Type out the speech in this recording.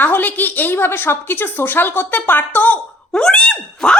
তাহলে কি এইভাবে সবকিছু সোশ্যাল করতে পারতো? উরি।